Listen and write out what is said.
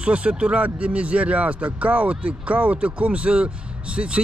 S-a săturat de mizeria asta, caută, caută cum să